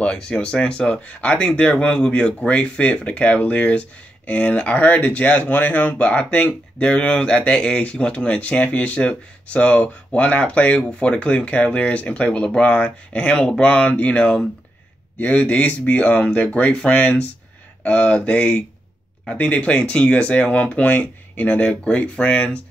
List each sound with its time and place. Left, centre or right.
0.0 s speech: centre